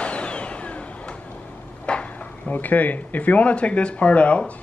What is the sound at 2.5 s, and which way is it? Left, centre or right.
Speech, left.